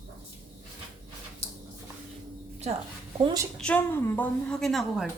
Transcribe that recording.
자, 공식 좀 한번 확인하고 갈게요.